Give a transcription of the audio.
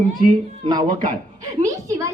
तुमची नावं काय? मी शिवाली.